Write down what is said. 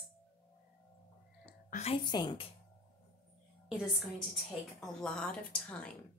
I think it is going to take a lot of time.